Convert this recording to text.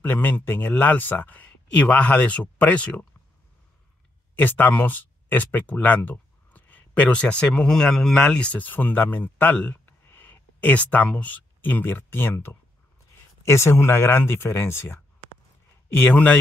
Simplemente en el alza y baja de su precio, estamos especulando. Pero si hacemos un análisis fundamental, estamos invirtiendo. Esa es una gran diferencia. Y es una